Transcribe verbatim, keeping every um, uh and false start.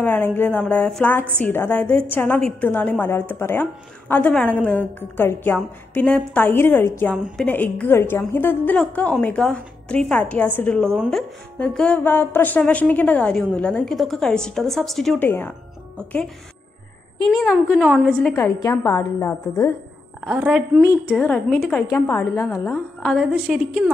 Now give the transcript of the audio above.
വേണമെങ്കിൽ നമ്മുടെ flax seed, അതായത് ചണവിത്ത് എന്നാണ് ഈ മലയാളത്തിൽ പറയാം, അത് വേണമെങ്കിൽ നിങ്ങൾക്ക് കഴിക്കാം. പിന്നെ തൈര് കഴിക്കാം, പിന്നെ എഗ്ഗ് കഴിക്കാം. ഇത് ഇതിലൊക്കെ omega three fatty acid ഉള്ളതുകൊണ്ട് നിങ്ങൾക്ക് പ്രശ്നം വിഷമിക്കേണ്ട കാര്യമൊന്നുമില്ല. നിങ്ങൾക്ക് ഇതൊക്കെ കഴിച്ചിട്ട് അത് സബ്സ്റ്റിറ്റ്യൂട്ട് ചെയ്യാം. ഓക്കെ, ഇനി നമുക്ക് നോൺ വെജിൽ കഴിക്കാൻ പാടില്ലാത്തത് red meat. Red meat കഴിക്കാൻ പാടില്ല എന്നല്ല, അതായത് ശരിക്കും.